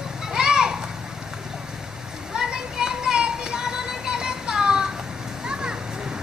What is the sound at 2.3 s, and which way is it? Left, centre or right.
Music, centre.